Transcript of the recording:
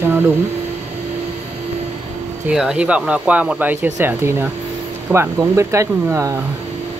Cho nó đúng. Thì hy vọng là qua một bài chia sẻ thì là các bạn cũng biết cách.